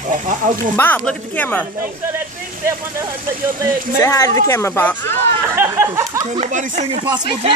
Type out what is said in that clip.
Bob, look at the camera. Say hi to the camera, Bob. Can't nobody sing Impossible Dream.